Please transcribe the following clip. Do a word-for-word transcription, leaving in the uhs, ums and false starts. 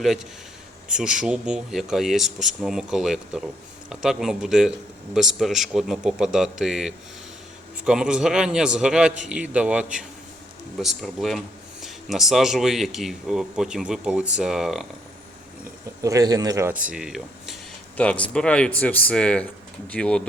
Цю шубу, яка є в впускному колектору. А так воно буде безперешкодно попадати в камеру згорання, згорати і давати без проблем на сажовий, який потім випалиться регенерацією. Так, збираю це все діло.